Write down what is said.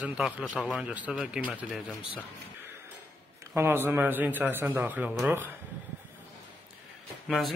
Daxili otaqlarını göstər və qiyməti deyəcəm sizə. Hal-hazırda mənzilin içərisinə daxil oluruq. Mənzilin